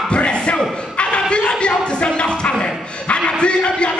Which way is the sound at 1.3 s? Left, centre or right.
Left.